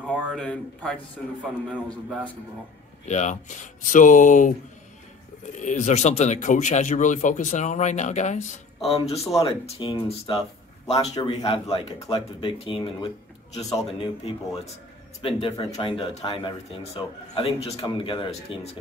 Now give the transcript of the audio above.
Hard and practicing the fundamentals of basketball. Yeah. So is there something that coach has you really focusing on right now, guys? Just a lot of team stuff. Last year we had like a collective big team, and with just all the new people, it's been different trying to time everything. So I think just coming together as teams can